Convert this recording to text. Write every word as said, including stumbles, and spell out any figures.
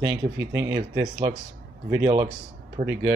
Think if you think if this looks video looks pretty good.